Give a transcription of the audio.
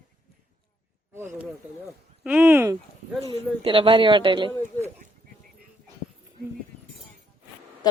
तिला भारी वाटायले. तर.